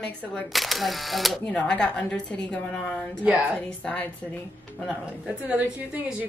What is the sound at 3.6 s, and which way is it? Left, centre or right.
Speech, centre.